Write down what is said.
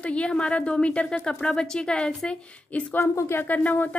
तो ये हमारा 2 मीटर का कपड़ा बचेगा ऐसे। इसको हमको क्या करना होता